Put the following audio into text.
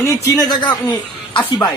Ini Cina cakap ni asibai.